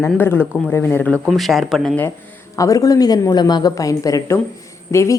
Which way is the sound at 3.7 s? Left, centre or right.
Left.